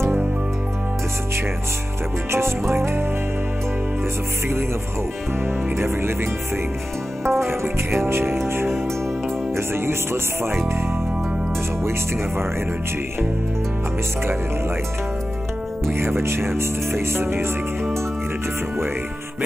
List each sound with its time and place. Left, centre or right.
2.7 s speech: right
5.8 s speech: right
7.2 s speech: right
15.9 s speech: right